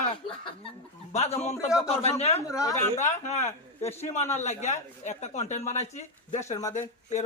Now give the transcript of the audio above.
বাজে মন্তব্য করবেন না। এটা আমরা হ্যাঁ এই সীমানার লাগিয়া একটা কন্টেন্ট বানাইছি দেশের মধ্যে।